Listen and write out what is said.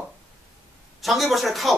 Changwi bo sere khao.